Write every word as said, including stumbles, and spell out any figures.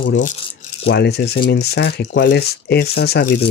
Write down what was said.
Cuál es ese mensaje, cuál es esa sabiduría.